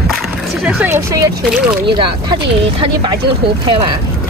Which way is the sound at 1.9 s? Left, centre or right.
Centre.